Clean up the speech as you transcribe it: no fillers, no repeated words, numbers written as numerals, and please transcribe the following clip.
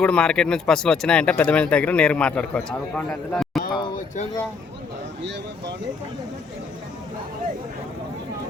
కూడా మార్కెట్ నుంచి పసులు వచ్చినాయంటే పెద్ద మనిషి దగ్గర నేరుగా మాట్లాడుకోవచ్చు.